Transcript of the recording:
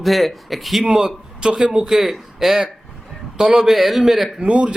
এক হিম্মত, চোখে মুখে এক তলবে এলমের এক নূর।